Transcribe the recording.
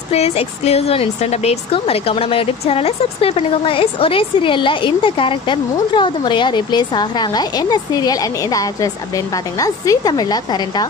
Exclusive and instant அப்டேட்ஸ்க்கும் மறக்காம நம்ம YouTube சேனலை சப்ஸ்கிரைப் பண்ணிக்கோங்க. எஸ், ஒரே சீரியல்ல இந்த கேரக்டர் மூன்றாவது முறையா ரீப்ளேஸ் ஆகுறாங்க. என்ன சீரியல் அண்ட் எந்த ஆக்ட்ரஸ் அப்படின்னு பார்த்தீங்கன்னா, ஜீ தமிழ்ல கரண்டா.